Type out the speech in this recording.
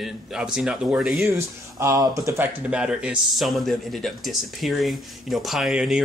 Obviously not the word they use, but the fact of the matter is some of them ended up disappearing. You know, pioneering.